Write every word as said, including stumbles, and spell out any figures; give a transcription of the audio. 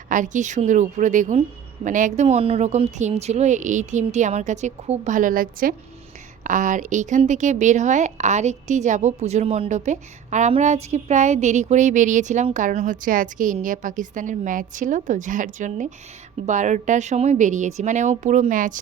আর কি সুন্দর উপরে দেখুন, মানে একদম অন্যরকম থিম ছিল। এই থিমটি আমার কাছে খুব ভালো লাগছে। আর এইখান থেকে বের হয় আর একটি যাব পুজোর মণ্ডপে। আর আমরা আজকে প্রায় দেরি করেই বেরিয়েছিলাম, কারণ হচ্ছে আজকে ইন্ডিয়া পাকিস্তানের ম্যাচ ছিল, তো যার জন্যে বারোটার সময় বেরিয়েছি, মানে ও পুরো ম্যাচ।